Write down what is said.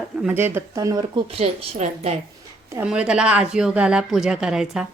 म्हणजे दत्तांवर खूप श्रद्धा आहे, त्यामुळे त्याला आजयोगाला पूजा करायचा.